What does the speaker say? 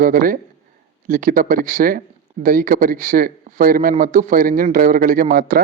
ಲಿಖಿತ ಪರೀಕ್ಷೆ, ದೈಹಿಕ ಪರೀಕ್ಷೆ ಫೈರ್ಮ್ಯಾನ್ ಮತ್ತು ಫೈರ್ ಇಂಜಿನ್ ಡ್ರೈವರ್ಗಳಿಗೆ ಮಾತ್ರ.